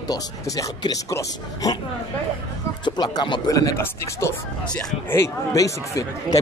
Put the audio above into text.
Tos. Ze zeggen Chris Cross. Ze plakken aan mijn billen net als stikstof. Zeg, hey, basic fit. Kijk.